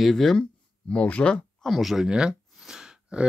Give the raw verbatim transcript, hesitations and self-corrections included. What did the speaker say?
Nie wiem, może, a może nie.